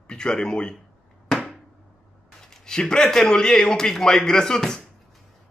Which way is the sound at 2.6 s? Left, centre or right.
Centre.